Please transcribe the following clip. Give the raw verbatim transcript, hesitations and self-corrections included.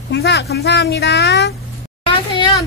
감사, 감사합니다. 안녕하세요.